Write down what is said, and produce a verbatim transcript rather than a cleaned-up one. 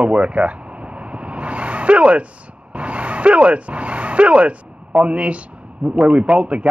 Worker. Phyllis! Phyllis! Phyllis! On this, where we bolt the